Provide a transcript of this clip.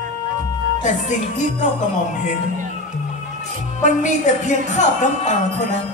แต่สิ่งที่เก้ากระหม่อมเห็น มันมีแต่เพียงคราบน้ำตาเท่านั้น